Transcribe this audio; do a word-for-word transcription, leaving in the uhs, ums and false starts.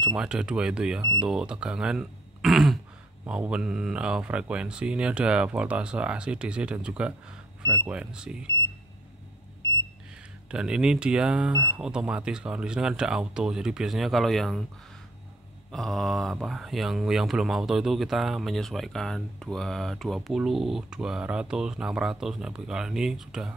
Cuma ada dua itu ya untuk tegangan maupun uh, frekuensi. Ini ada voltase A C, D C, dan juga frekuensi. Dan ini dia otomatis, kalau di sini kan ada auto. Jadi biasanya kalau yang uh, apa yang yang belum auto itu kita menyesuaikan dua ratus dua puluh, dua ratus, enam ratus. Nah, kali ini sudah.